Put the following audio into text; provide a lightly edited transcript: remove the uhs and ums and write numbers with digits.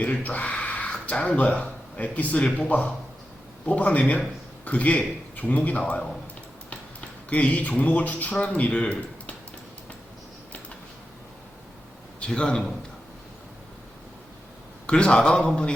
얘를 쫙 짜는 거야. 엑기스를 뽑아내면 그게 종목이 나와요. 그게 이 종목을 추출하는 일을 제가 하는 겁니다. 그래서 아가방 컴퍼니가